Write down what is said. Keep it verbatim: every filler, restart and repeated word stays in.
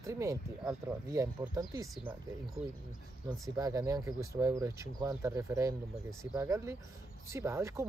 Altrimenti, altra via importantissima, in cui non si paga neanche questo euro e cinquanta al referendum che si paga lì, si va al comune.